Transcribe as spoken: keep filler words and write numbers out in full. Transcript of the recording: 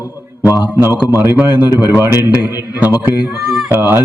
വാ, നമുക്ക് മറിമ എന്നൊരു പരിപാടിയുണ്ട്, നമുക്ക് ആ,